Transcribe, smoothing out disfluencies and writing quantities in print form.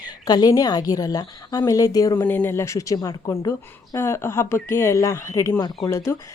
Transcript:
ಕಲೆನೇ ಆಗಿರಲ್ಲ. ಆಮೇಲೆ ದೇವ್ರ ಮನೆಯನ್ನೆಲ್ಲ ಶುಚಿ ಮಾಡಿಕೊಂಡು ಹಬ್ಬಕ್ಕೆ ಎಲ್ಲ ರೆಡಿ ಮಾಡ್ಕೊಳ್ಳೋದು.